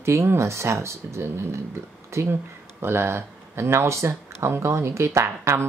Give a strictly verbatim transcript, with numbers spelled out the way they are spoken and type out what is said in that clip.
Tiếng mà sao tiếng gọi là noise, không có những cái tạp âm.